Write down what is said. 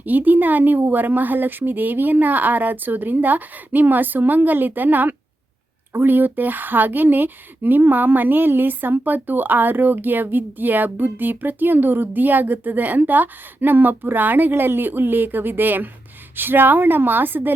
ಈ ದಿನ ನೀವು ವರಮಹಾಲಕ್ಷ್ಮಿ ದೇವಿಯನ್ನು ಆರಾಧಿಸೋದ್ರಿಂದ ನಿಮ್ಮ ಸುಮಂಗಲಿತನ ಉಳಿಯುತ್ತೆ. ಹಾಗೆಯೇ ನಿಮ್ಮ ಮನೆಯಲ್ಲಿ ಸಂಪತ್ತು, ಆರೋಗ್ಯ, ವಿದ್ಯೆ, ಬುದ್ಧಿ ಪ್ರತಿಯೊಂದು ವೃದ್ಧಿಯಾಗುತ್ತದೆ ಅಂತ ನಮ್ಮ ಪುರಾಣಗಳಲ್ಲಿ ಉಲ್ಲೇಖವಿದೆ. ಶ್ರಾವಣ ಮಾಸದಲ್ಲಿ.